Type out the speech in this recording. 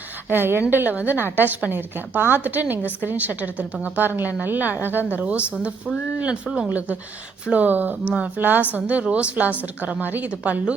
எண்டில் வந்து நான் அட்டாச் பண்ணியிருக்கேன். பார்த்துட்டு நீங்கள் ஸ்க்ரீன்ஷாட் எடுத்துருப்பீங்க. பாருங்களேன், நல்லா அழகாக அந்த ரோஸ் வந்து full and full உங்களுக்கு ஃப்ளாஸ் வந்து ரோஸ் ஃப்ளாஸ் இருக்கிற மாதிரி. இது பல்லு.